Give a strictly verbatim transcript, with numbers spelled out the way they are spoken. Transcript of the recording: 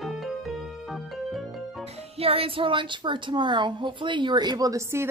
Here is her lunch for tomorrow. Hopefully you were able to see that.